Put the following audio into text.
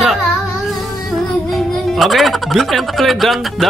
Oke, build and play dan.